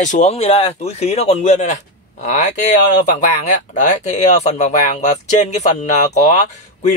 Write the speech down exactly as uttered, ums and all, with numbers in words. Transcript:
Xuống thì đây, túi khí nó còn nguyên đây này. Đấy, cái vàng vàng ấy, đấy, cái phần vàng vàng và trên cái phần có quy.